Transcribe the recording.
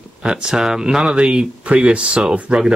But none of the previous sort of rugged